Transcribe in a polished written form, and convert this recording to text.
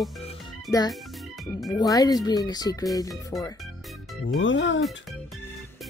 That White is being a secret agent for. What?